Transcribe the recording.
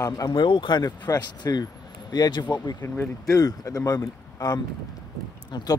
And we're all kind of pressed to the edge of what we can really do at the moment. On top